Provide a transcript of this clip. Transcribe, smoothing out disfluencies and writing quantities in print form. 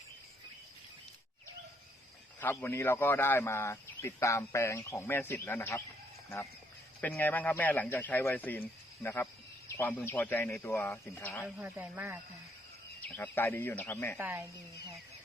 ครับวันนี้เราก็ได้มาติดตามแปลงของแม่สิทธิ์แล้วนะครับ เป็นไงบ้างครับแม่หลังจากใช้ไวซีนนะครับ ความพึงพอใจในตัวสินค้า พอใจมากค่ะ นะครับตายดีอยู่นะครับแม่ ตายดีค่ะ